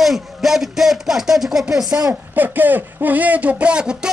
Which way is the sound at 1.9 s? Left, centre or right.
Right.